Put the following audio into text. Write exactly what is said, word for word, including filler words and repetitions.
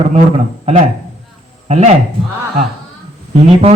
പകർന്നു കൊടുക്കണം, അല്ലേ? അല്ലേ? ആ, ഇനിയിപ്പോ.